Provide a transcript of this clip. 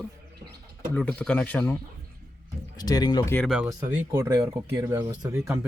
Bluetooth connection, స్టీరింగ్లో ఒక air bag వస్తుంది, కో డ్రైవర్కి ఒక ఎయిర్ బ్యాగ్ వస్తుంది. కంపెనీ.